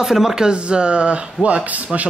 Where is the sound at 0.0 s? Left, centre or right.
Centre.